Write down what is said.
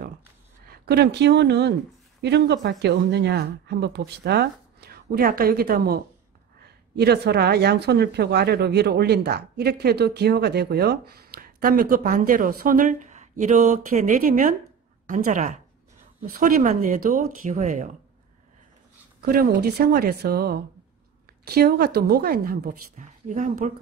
그럼 기호는 이런 것밖에 없느냐 한번 봅시다. 우리 아까 여기다 뭐 일어서라, 양손을 펴고 아래로 위로 올린다, 이렇게 해도 기호가 되고요. 그 다음에 그 반대로 손을 이렇게 내리면 앉아라, 소리만 내도 기호예요. 그럼 우리 생활에서 기호가 또 뭐가 있나 한번 봅시다. 이거 한번 볼까요?